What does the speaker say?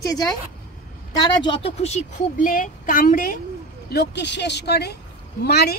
যায়, তারা যত খুশি খুবলে কামড়ে লোককে শেষ করে, মারে।